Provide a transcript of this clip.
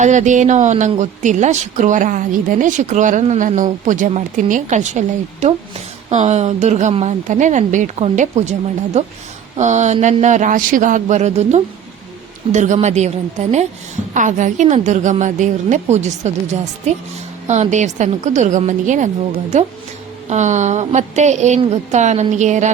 ಆದರೆ ಅದೇನೋ ನಂಗೆ ಗೊತ್ತಿಲ್ಲ, ಶುಕ್ರವಾರ ಆಗಿದ್ದಾನೆ. ಶುಕ್ರವಾರ ನಾನು ಪೂಜೆ ಮಾಡ್ತೀನಿ. ಕಳಶ ಎಲ್ಲ ಇಟ್ಟು ದುರ್ಗಮ್ಮ ಅಂತಲೇ ನಾನು ಬೇಡ್ಕೊಂಡೆ ಪೂಜೆ ಮಾಡೋದು. ನನ್ನ ರಾಶಿಗಾಗಿ ಬರೋದನ್ನು ದುರ್ಗಮ್ಮ ದೇವ್ರಂತಾನೆ. ಹಾಗಾಗಿ ನಾನು ದುರ್ಗಮ್ಮ ದೇವ್ರನ್ನೇ ಪೂಜಿಸೋದು ಜಾಸ್ತಿ. ದೇವಸ್ಥಾನಕ್ಕೂ ದುರ್ಗಮ್ಮನಿಗೆ ನಾನು ಹೋಗೋದು. ಮತ್ತು ಏನು ಗೊತ್ತಾ, ನನಗೆ.